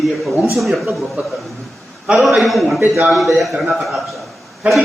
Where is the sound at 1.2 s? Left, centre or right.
Right.